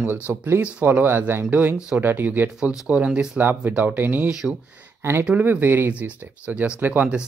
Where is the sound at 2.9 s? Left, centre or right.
Centre.